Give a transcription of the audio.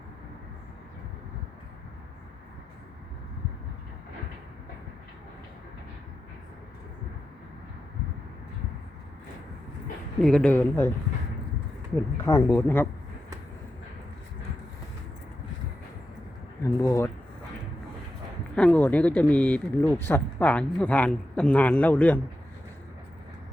นี่ก็เดินไป เดินข้างโบสถ์นะครับ ข้างโบสถ์นี้ก็จะมีเป็นรูปสัตว์ป่าหิมพานต์ตำนานเล่าเรื่อง